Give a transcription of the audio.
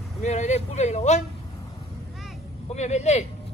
Come here, right leg, pull back, one. Come here, back leg.